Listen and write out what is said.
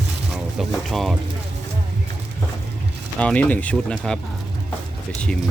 เอาเต้าหู้ทอด เอานี้หนึ่งชุดนะครับ ไปชิม